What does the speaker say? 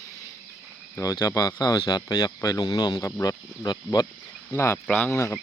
เราจะพาข้าวชาติพยักไปลงนวมกับรถบดลาดปลางนะครับ